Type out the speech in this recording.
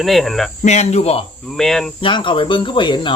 ในหั่นล่ะ แม่นอยู่บ่ แม่น ย่างเข้าไปเบิ่งคือบ่เห็นเอ